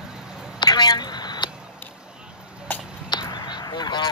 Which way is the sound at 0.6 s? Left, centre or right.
Left.